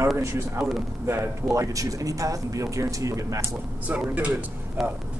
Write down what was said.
Now we're going to introduce an algorithm that will allow you to choose any path and be able to guarantee you'll get max length. So what we're going to do is